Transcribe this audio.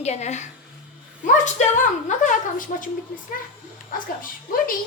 Gene. Maç devam. Ne kadar kalmış maçın bitmesine? Az kalmış. Bu arada.